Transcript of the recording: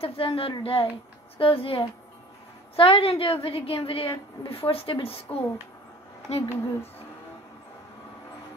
Another day. This goes, yeah. Sorry I didn't do a video game video before stupid school. Goose.